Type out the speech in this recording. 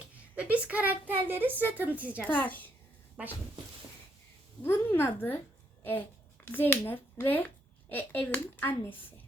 Ve biz karakterleri size tanıtacağız. Taş. Başlayalım. Bunun adı Zeynep ve evin annesi.